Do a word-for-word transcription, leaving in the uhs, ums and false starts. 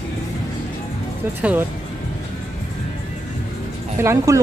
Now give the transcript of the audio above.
เสื้อเชิ้ต ไปร้านคุณ